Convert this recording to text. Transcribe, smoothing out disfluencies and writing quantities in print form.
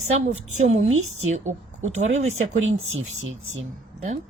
Саме в цьому місці утворилися корінці всі ці. Да?